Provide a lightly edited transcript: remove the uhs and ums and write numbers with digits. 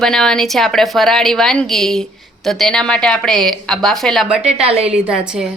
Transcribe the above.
બનાવવાની છે આપણે ફરાળી વાનગી, તો તેના માટે આપણે આ બાફેલા બટેટા લઈ લીધા છે.